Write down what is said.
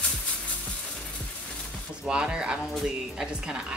Water, I don't really, I just kind of